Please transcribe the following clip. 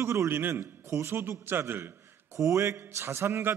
올리는 고소득자들, 고액 자산가.